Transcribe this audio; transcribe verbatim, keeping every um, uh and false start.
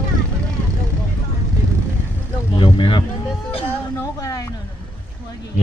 มีลงไหมครับ นกอะไรหนูตัวใหญ่